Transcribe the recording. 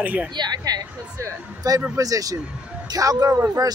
Out of here. Yeah, okay, let's do it. Favorite position? Cowgirl, reverse.